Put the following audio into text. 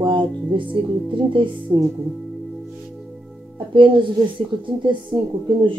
4, versículo 35. Apenas o versículo 35 que nos